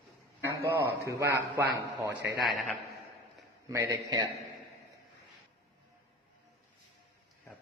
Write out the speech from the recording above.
น้ำก็ถือว่ากว้างพอใช้ได้นะครับ ไม่ได้แคบ ครับ